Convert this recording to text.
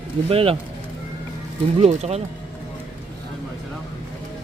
Yung ba na lang? Yung blue, tsaka ano?